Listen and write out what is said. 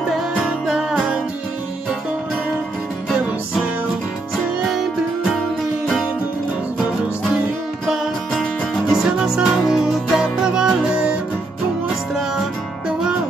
Liberdade é correr pelo céu, sempre unidos vamos triunfar. E se a nossa luta é pra valer, vou mostrar meu valor.